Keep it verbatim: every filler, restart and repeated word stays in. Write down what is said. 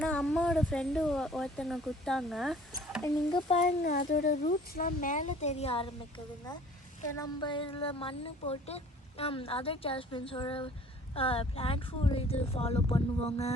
அம்மாவோட ஃப்ரெண்டு ஒருத்தங்க கொடுத்தாங்க. அண்ட் இங்கே பாருங்க, அதோட ரூட்ஸ்லாம் மேலே தெரிய ஆரம்பிக்குதுங்க. ஸோ நம்ம இதில் மண் போட்டு அதர் ஜாஸ்மின்ஸோட பிளான்ட் ஃபுட் இது ஃபாலோ பண்ணுவோங்க.